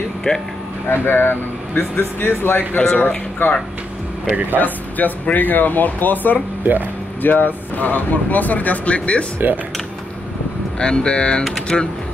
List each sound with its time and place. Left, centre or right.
0.3 s speech: centre
0.8 s speech: left
1.8 s speech: left
3.4 s speech: left
4.3 s speech: right
4.6 s speech: left
9.4 s speech: right
10.8 s speech: left